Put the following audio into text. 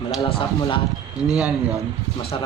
Malalasap mo lahat. Hindi yan yun. Masarap.